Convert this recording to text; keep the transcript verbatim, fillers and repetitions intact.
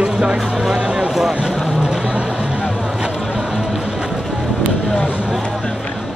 Dürfte eigentlich keiner mehr sagen.